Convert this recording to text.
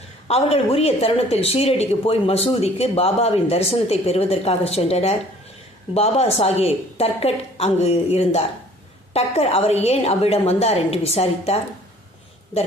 அவர்கள் உரிய தருணத்தில் ஷீரடிக்கு போய் மசூதிக்கு பாபாவின் தரிசனத்தை பெறுவதற்காக சென்றனர். பாபா சாஹேப் தர்கட் அங்கு இருந்தார். டக்கர் அவரை ஏன் அவ்விடம் வந்தார் என்று விசாரித்தார்.